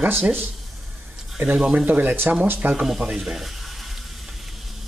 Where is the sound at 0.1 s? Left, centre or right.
Right.